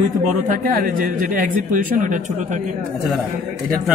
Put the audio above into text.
বড় থাকে, আর যেটা এক্সিট পজিশন ওটা ছোট থাকে। আচ্ছা দাঁড়া, এটা।